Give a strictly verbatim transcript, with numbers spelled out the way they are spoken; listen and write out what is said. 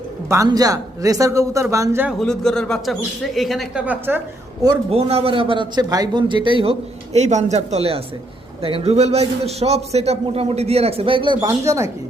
বাঞ্জা racer কবুতর বাঞ্জা, হলুদ গড়ের বাচ্চা ফুটছে। এখানে একটা বাচ্চা, ওর বোন আবার আবার হচ্ছে ভাই বোন যেটাই হোক এই বাঞ্জার তলে আছে। দেখেন রুবেল ভাই কিন্তু সব সেট আপ মোটামুটি দিয়ে রাখছে। ভাই এগুলো বাঞ্জা নাকি?